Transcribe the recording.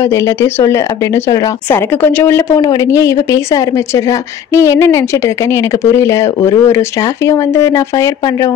அது எல்லாத்தையும் சொல்லு அப்படின்னு சொல்றான். சரக்கு கொஞ்சம் உள்ள போன உடனே இவ பேச ஆரம்பிச்சிடுறா. நீ என்ன நினைச்சிட்டு இருக்கேன்னு எனக்கு புரியல, ஒரு ஒரு ஸ்டாஃபையும் வந்து நான் ஃபயர் பண்றேன்.